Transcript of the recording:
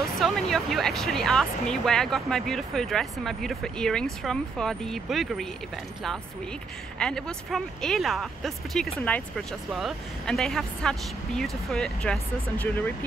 So many of you actually asked me where I got my beautiful dress and my beautiful earrings from for the Bulgari event last week, and it was from Ela. This boutique is in Knightsbridge as well, and they have such beautiful dresses and jewelry.